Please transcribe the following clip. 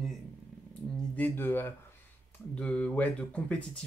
Une idée ouais, de compétitivité.